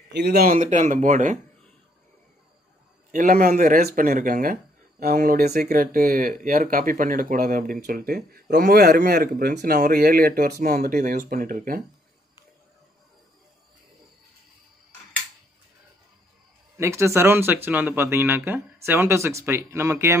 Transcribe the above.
இதுதான் வந்துட்டு அந்த போர்டு. எல்லாமே வந்து ரேஸ் பண்ணியிருக்காங்க. அவங்களுடைய சீக்ரெட்டு யாரும் காப்பி பண்ணிடக்கூடாது அப்படின்னு சொல்லிட்டு. ரொம்பவே அருமையாக இருக்குது ஃப்ரெண்ட்ஸ். நான் ஒரு 7-8 வருஷமாக வந்துட்டு இதை யூஸ் பண்ணிகிட்ருக்கேன். Next surround section வந்து பார்த்தீங்கன்னாக்கா 7265 நம்ம கே.